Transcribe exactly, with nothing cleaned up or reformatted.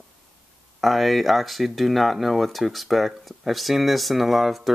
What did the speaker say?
I actually do not know what to expect. I've seen this in a lot of